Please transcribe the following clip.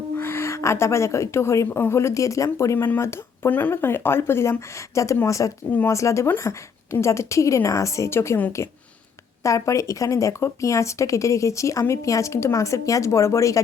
আর তারপরে দেখো একটু হলুদ দিয়ে দিলাম পরিমাণ মতো, পরিমাণ মতো মানে অল্প দিলাম, যাতে মশলা মশলা দেবো না, যাতে ঠিকরে না আসে চোখে মুখে। তারপরে এখানে দেখো পেঁয়াজটা কেটে রেখেছি আমি। পেঁয়াজ কিন্তু মাংসের পেঁয়াজ বড় বড় এই।